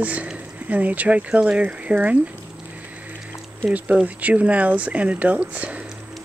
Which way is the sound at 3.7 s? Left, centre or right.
Right.